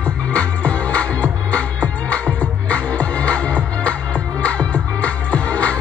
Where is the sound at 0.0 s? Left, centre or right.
Left.